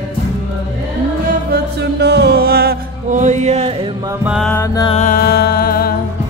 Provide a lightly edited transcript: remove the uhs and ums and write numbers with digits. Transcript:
Fatunoa, o ia e mamana.